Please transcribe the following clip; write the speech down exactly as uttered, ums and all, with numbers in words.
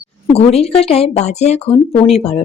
ঘড়ির কাঁটায় বাজে এখন পৌনে বারোটা।